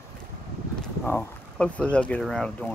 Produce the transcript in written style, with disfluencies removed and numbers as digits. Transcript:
Oh, hopefully they'll get around to doing.